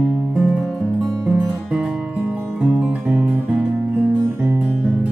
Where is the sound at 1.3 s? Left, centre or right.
Centre.